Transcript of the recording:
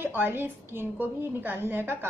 Oily skin को भी निकालने का।